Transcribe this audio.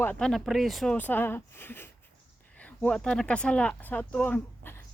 Wa ta na priso sa wa ta nakasala sa atuang.